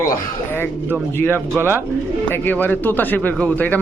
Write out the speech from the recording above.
একদম জিরাফ গলা, একেবারে তোতা শেপের কবুতর। এটা।